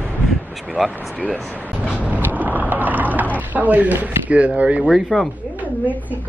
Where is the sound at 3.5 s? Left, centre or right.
Right.